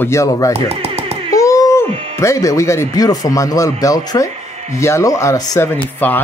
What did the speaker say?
Yellow right here. Ooh, baby, we got a beautiful Manuel Beltre, yellow out of 75.